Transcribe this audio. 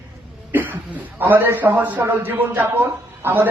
আমাদের সহজ সরল জীবনযাপন, আমাদের।